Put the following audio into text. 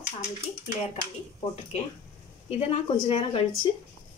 சாமிக்கு பிள்ளையார்காண்டி போட்டிருக்கேன். இதை நான் கொஞ்ச நேரம் கழித்து